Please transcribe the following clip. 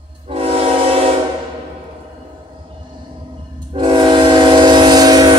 (no speech)